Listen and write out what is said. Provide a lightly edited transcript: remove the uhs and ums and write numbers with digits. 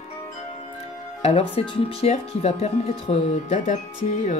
Alors c'est une pierre qui va permettre d'adapter